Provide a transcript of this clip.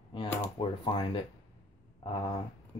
You know where to find it.